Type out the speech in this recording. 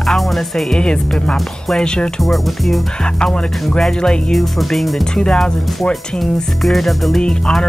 I want to say it has been my pleasure to work with you. I want to congratulate you for being the 2014 Spirit of the League.